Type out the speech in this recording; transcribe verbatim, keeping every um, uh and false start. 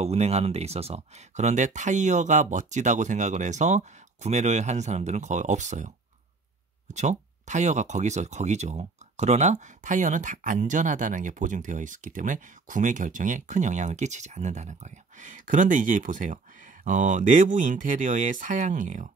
운행하는 데 있어서. 그런데 타이어가 멋지다고 생각을 해서 구매를 한 사람들은 거의 없어요. 그렇죠? 타이어가 거기서 거기죠. 그러나 타이어는 다 안전하다는 게 보증되어 있기 때문에 구매 결정에 큰 영향을 끼치지 않는다는 거예요. 그런데 이제 보세요. 어, 내부 인테리어의 사양이에요.